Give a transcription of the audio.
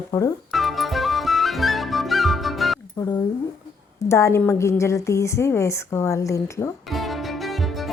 ఇప్పుడు దానిమ్మ గింజలు తీసి వేసుకోవాలి దీంట్లో.